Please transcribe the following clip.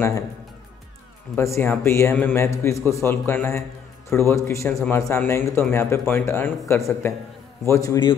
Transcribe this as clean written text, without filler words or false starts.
है। बस यहाँ पे यह हमें मैथ क्विज को सॉल्व करना है। थोड़े बहुत क्वेश्चन हमारे सामने आएंगे तो हम यहाँ पे पॉइंट अर्न कर सकते हैं। Watch video.